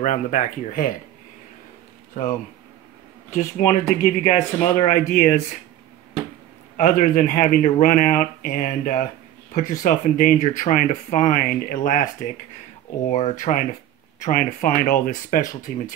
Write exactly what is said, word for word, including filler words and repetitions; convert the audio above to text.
Around the back of your head. So just wanted to give you guys some other ideas other than having to run out and uh, put yourself in danger trying to find elastic or trying to trying to find all this specialty material.